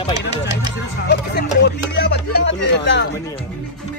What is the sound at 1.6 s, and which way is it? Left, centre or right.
Speech, left.